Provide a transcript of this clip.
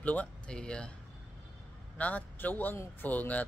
Luôn á. Thì nó trú ở phường.